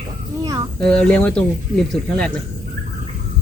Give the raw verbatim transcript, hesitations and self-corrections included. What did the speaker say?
นี่เหรอ เออเอาเลี้ยงไว้ตรงริมสุดข้างแรกเลย